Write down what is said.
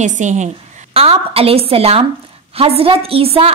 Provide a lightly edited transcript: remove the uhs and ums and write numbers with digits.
में से हैं। आप अलैहिस्सलाम हज़रत ईसा।